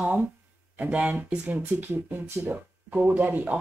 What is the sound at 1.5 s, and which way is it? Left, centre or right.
A woman's voice, right.